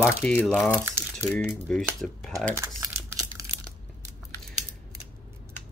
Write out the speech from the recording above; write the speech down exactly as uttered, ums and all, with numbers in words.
Lucky last two booster packs.